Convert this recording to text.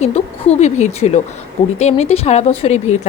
কিন্তু খুবই ভিড় ছিল। পুরীতে এমনিতে সারা বছরই ভিড়।